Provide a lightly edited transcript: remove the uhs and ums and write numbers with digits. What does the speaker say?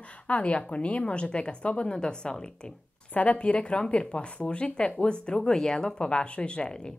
ali ako nije, možete ga slobodno dosoliti. Sada pire krompir poslužite uz drugo jelo po vašoj želji.